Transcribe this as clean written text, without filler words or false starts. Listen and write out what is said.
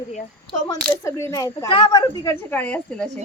तो म्हणतोय सगळी नाही. का बरं तिकडचे काळे असतील असे?